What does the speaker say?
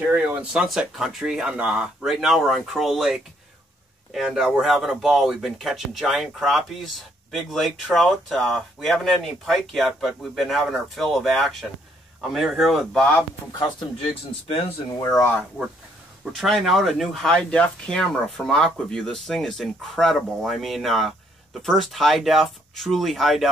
Ontario in Sunset Country. Right now we're on Crow Lake, and we're having a ball. We've been catching giant crappies, big lake trout. We haven't had any pike yet, but we've been having our fill of action. I'm here with Bob from Custom Jigs and Spins, and we're trying out a new high-def camera from Aquaview. This thing is incredible. I mean, the first high-def, truly high-def